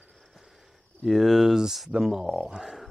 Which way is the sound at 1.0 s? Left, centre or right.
Centre.